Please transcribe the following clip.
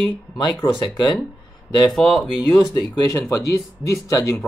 microsecond. Therefore, we use the equation for this discharging.